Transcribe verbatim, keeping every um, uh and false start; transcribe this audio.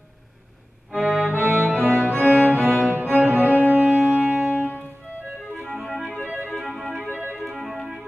(no speech)